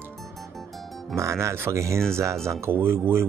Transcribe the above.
Maana alfaga hinza, zanka 50 50.